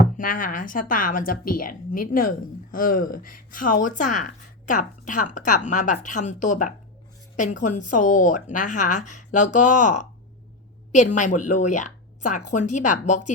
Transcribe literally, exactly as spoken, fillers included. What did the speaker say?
นะคะชะตามันจะเปลี่ยนนิดหนึ่ง เออ เขาจะกลับทำกลับมาแบบทำตัวแบบ เป็นคนโสดนะคะแล้วก็ เปลี่ยนใหม่หมดเลยอะจากคนที่แบบบล็อกจิต